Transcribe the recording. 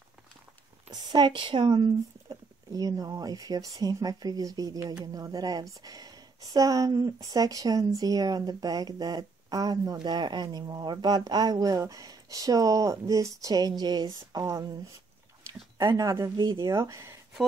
Section, you know, if you have seen my previous video, you know that I have some sections here on the back that are not there anymore, but I will show these changes on another video. For